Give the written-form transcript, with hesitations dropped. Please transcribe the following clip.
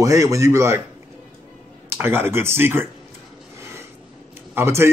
Hate when you be like, I got a good secret. I'm gonna tell you.